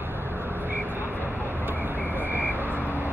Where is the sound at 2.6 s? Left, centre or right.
Right.